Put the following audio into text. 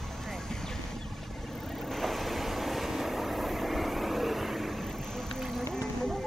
はい。